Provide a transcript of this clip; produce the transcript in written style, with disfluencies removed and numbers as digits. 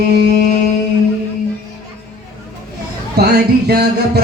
പാരിജാക.